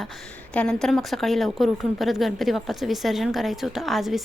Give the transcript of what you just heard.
त्यानंतर मग सकाळी लवकर उठून परत गणपती बाप्पाचं विसर्जन करायचं होतं. आज.